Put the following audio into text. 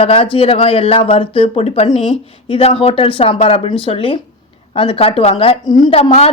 மிளகா, ஜீரகம் எல்லாம் வறுத்து பொடி பண்ணி இதான் ஹோட்டல் சாம்பார் அப்படின்னு சொல்லி அது காட்டுவாங்க. இந்த மாதிரி.